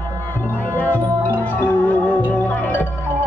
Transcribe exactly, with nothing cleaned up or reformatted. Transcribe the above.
เชิญ